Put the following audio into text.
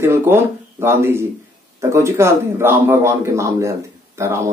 कौन? गांधी जी। तो कौची कहलथिन? राम भगवान के नाम ले हलथिन। तो राम।